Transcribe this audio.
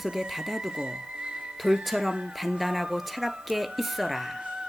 속에 닫아두고 돌처럼 단단하고 차갑게 있어라.